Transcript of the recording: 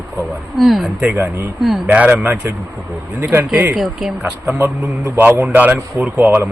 కోవాలి, అంతేగాని బేరం మ్యాన్ చేతి ఒప్పుకోరు. ఎందుకంటే కస్టమర్ ముందు బాగుండాలని కోరుకోవాలి.